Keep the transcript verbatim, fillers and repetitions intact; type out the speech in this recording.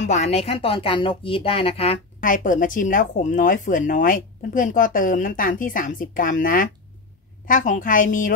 หวานในขั้นตอนการนกยีสต์ได้นะคะใครเปิดมาชิมแล้วขมน้อยเฝื่อนน้อย เพื่อนๆก็เติมน้ำตาลที่สามสิบกรัมนะ ถ้าของใครมี